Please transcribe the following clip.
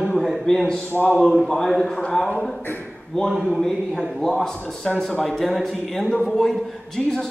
Who had been swallowed by the crowd, one who maybe had lost a sense of identity in the void. Jesus